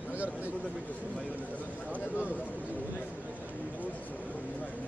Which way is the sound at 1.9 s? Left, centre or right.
Right.